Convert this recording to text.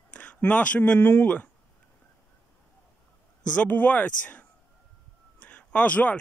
Наше минуле забувається. А жаль.